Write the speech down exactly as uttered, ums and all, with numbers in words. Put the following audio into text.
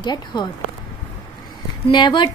Get hurt. Never.